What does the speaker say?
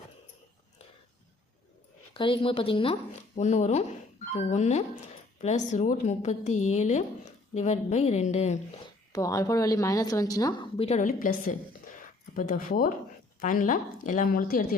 கழிக்கும் போது பார்த்திங்கன்னா ஒன்று வரும். இப்போ 1 plus root 37 divide by 2. இப்போ ஆல்ஃபாவோட வேல்யூ மைனஸ் வந்துச்சுன்னா பீட்டாவோட வேல்யூ ப்ளஸ்ஸு. அப்போ தேர்ஃபோர் ஃபைனலாக எல்லா மூலத்தையும் எடுத்து.